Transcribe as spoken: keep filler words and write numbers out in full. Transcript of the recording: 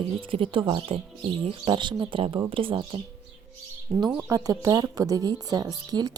Квітувати, і їх першими треба обрізати. Ну, а тепер подивіться, скільки.